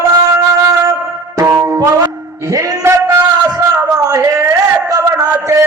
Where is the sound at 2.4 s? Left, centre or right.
Right.